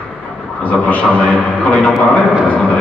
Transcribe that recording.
Zapraszamy kolejną parę.